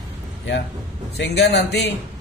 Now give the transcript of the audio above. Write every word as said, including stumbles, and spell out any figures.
Ya, sehingga nanti.